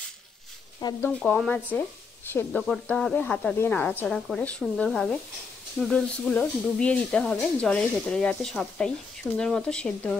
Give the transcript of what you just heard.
একদম কম আছে সেদ্ধ করতে হবে। হাতা দিয়ে নাড়াচাড়া করে সুন্দরভাবে নুডলসগুলো ডুবিয়ে দিতে হবে জলের ভেতরে, যাতে সবটাই সুন্দর মতো সেদ্ধ।